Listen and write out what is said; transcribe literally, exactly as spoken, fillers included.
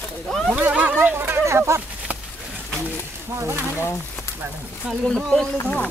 មកមកមកដាក់នេះប៉ាត់មកណា លំលំ។